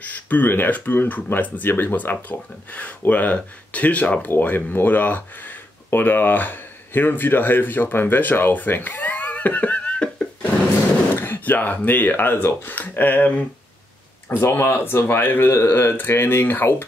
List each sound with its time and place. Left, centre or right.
0.0 s speech: left
11.1 s speech: left
14.3 s speech: left